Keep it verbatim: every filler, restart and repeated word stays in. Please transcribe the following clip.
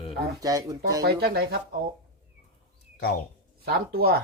อุ่นใจอุ่นใจ ต่อไปจังไหนครับ เอา เก้า สามตัว